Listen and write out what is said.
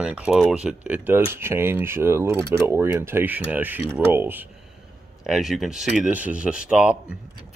And close, it does change a little bit of orientation as she rolls. As you can see, this is a stop.